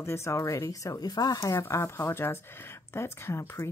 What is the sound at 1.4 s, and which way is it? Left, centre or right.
Speech, left.